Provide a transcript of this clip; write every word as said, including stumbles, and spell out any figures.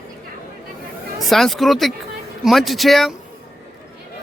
સાંસ્કૃતિક મંચ છે.